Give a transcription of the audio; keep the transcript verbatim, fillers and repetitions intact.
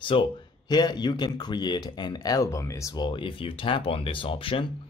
So here you can create an album as well. If you tap on this option,